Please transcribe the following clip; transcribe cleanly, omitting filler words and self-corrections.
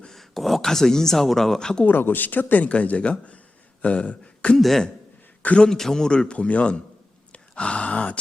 꼭 가서 인사하고 하고 오라고 시켰다니까요, 제가. 근데 그런 경우를 보면 아,